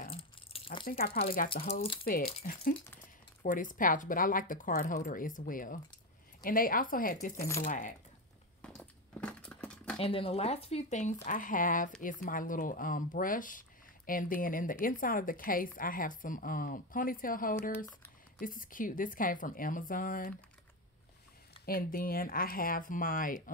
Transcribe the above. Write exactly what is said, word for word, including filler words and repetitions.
I think I probably got the whole set for this pouch, but I like the card holder as well. And they also had this in black. And then the last few things I have is my little um, brush. And then in the inside of the case, I have some um, ponytail holders. This is cute. This came from Amazon. And then I have my